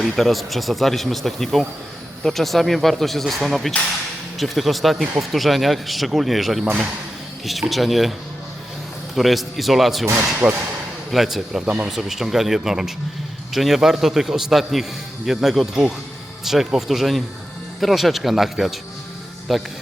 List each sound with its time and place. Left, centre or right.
0.0 s speech: centre
7.7 s speech: centre
9.1 s speech: centre
10.4 s speech: centre
11.1 s speech: centre